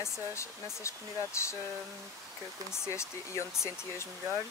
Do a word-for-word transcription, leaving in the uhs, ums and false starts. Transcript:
Nessas, nessas comunidades hum, que conheceste e onde te sentias melhor,